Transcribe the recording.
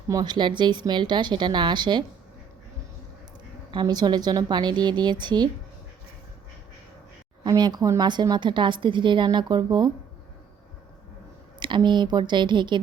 মশলার যে স্মেলটা সেটা না আসে। আমি ঝোলের জন্য পানি দিয়ে দিয়েছি। আমি এখন মাছের মাথাটা আস্তে ধীরে রান্না করব। আমি এই পর্যায়ে ঢেকে।